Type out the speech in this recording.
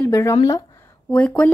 بالرملة، وكل.